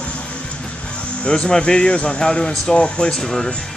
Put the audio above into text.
Those are my videos on how to install a place diverter.